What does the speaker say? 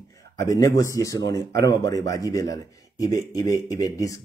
A be negotiation o niŋ Adama Barrow, i be a jiibee la le. I be this.